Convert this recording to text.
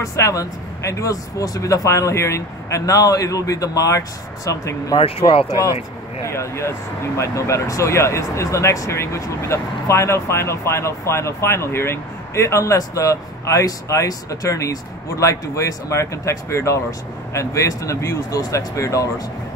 7th, and it was supposed to be the final hearing, and now it will be the March something. March 12th, I think. Yeah, yes, you might know better. So yeah, is the next hearing, which will be the final, final, final, final, final hearing, unless the ICE attorneys would like to waste American taxpayer dollars and waste and abuse those taxpayer dollars.